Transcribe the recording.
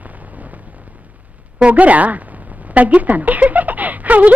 పొగరా? తగ్గిస్తాను.